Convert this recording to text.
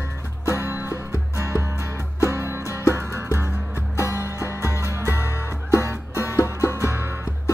(no speech)